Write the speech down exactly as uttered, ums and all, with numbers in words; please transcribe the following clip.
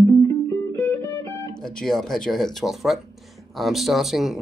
A G arpeggio here at the twelfth fret. I'm starting